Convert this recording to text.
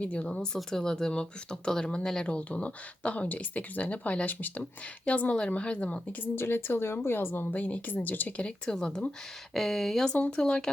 Videoda nasıl tığladığımı, püf noktalarımın neler olduğunu daha önce istek üzerine paylaşmıştım. Yazmalarımı her zaman iki zincirle tığlıyorum. Bu yazmamı da yine iki zincir çekerek tığladım. Yazmamı tığlarken